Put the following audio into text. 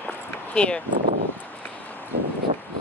Here.